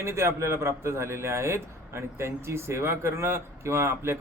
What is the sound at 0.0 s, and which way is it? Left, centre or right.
Speech, right.